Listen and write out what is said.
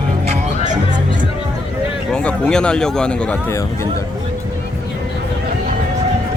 뭔가 공연하려고 하는 것 같아요, 흑인들.